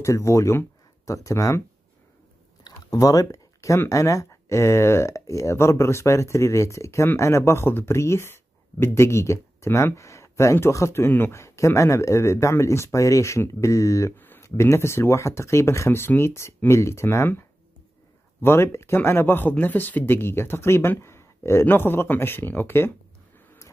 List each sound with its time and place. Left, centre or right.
0.0 s speech: left
2.6 s a sound: left
3.9 s speech: left
11.3 s speech: left
14.1 s a sound: left
14.4 s speech: left